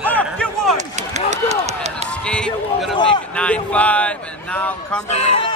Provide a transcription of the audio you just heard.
There. And escape, gonna make it 9-5, and now Cumberledge.